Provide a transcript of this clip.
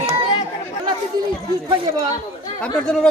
আপনার জন্য।